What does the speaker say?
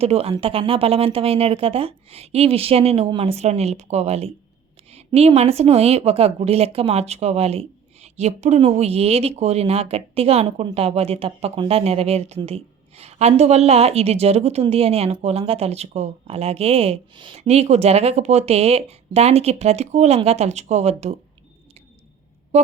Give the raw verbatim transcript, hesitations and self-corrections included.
అంతకన్నా బలవంతమైనాడు కదా. ఈ విషయాన్ని నువ్వు మనసులో నిలుపుకోవాలి. నీ మనసును ఒక గుడి లెక్క మార్చుకోవాలి. ఎప్పుడు నువ్వు ఏది కోరినా గట్టిగా అనుకుంటావో అది తప్పకుండా నెరవేరుతుంది. అందువల్ల ఇది జరుగుతుంది అని అనుకూలంగా తలుచుకో. అలాగే నీకు జరగకపోతే దానికి ప్రతికూలంగా తలుచుకోవద్దు.